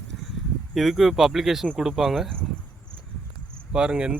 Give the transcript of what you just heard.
இதுக்கு இப்போ அப்ளிகேஷன் கொடுப்பாங்க. பாருங்கள், எந்த